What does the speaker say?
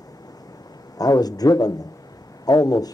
I was driven almost.